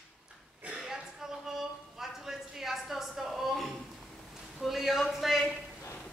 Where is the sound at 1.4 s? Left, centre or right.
Centre.